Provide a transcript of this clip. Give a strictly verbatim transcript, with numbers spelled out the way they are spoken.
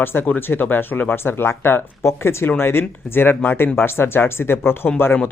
Barca করেছে, তবে আসলে বার্সার লাকটা পক্ষে ছিল না এদিন। জেরার্ড মার্টিন বার্সার জার্সিতে প্রথমবারের মতো।